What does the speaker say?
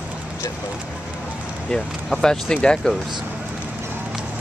Jet plane. Yeah. How fast do you think that goes?